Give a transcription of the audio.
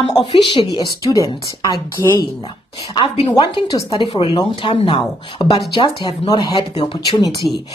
I'm officially a student again. I've been wanting to study for a long time now, but just have not had the opportunity.